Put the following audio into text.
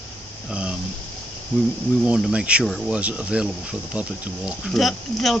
We wanted to make sure it was available for the public to walk through. They'll